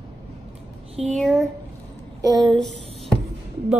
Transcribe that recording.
Here is the